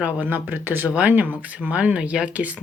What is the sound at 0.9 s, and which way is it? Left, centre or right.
Speech, right.